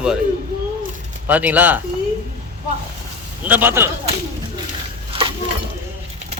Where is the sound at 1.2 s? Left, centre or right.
Centre.